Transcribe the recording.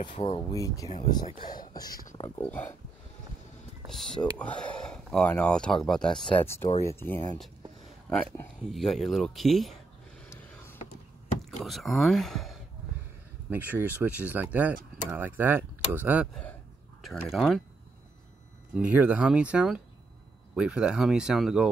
For a week, and it was like a struggle. So, oh, I know, I'll talk about that sad story at the end. All right, you got your little key. Goes on. Make sure your switch is like that, not like that. Goes up. Turn it on. And you hear the humming sound? Wait for that humming sound to go.